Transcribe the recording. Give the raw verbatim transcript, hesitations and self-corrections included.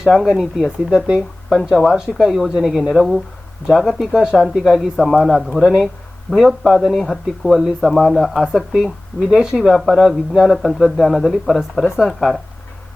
ವಿದೇಶಾಂಗ ನೀತಿಯ ಸಿದ್ಧತೆ, ಪಂಚವಾರ್ಷಿಕ ಯೋಜನೆಗೆ ನೆರವು, ಜಾಗತಿಕ ಶಾಂತಿಗಾಗಿ ಸಮಾನ ಧೋರಣೆ, ಭಯೋತ್ಪಾದನೆ ಹತ್ತಿಕ್ಕುವಲ್ಲಿ ಸಮಾನ ಆಸಕ್ತಿ, ವಿದೇಶಿ ವ್ಯಾಪಾರ, ವಿಜ್ಞಾನ ತಂತ್ರಜ್ಞಾನದಲ್ಲಿ ಪರಸ್ಪರ ಸಹಕಾರ.